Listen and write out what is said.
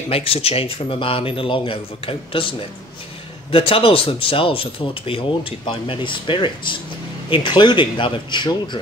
It makes a change from a man in a long overcoat, doesn't it? The tunnels themselves are thought to be haunted by many spirits, including that of children.